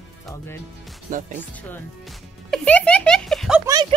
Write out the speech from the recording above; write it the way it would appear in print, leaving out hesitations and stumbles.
It's all good. Nothing. Just chilling. Oh my